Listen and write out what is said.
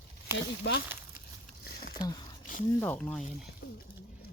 เห็นอีกบ่ มันดอกหน่อยนี่